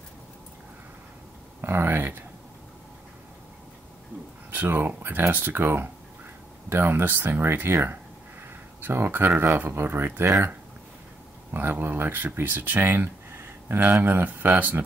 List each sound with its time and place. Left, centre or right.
1.6 s speech: right
4.5 s speech: right
11.5 s speech: right